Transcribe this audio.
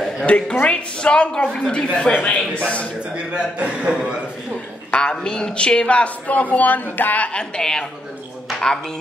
The Great Song of Indifference. Aminceva stovo ander.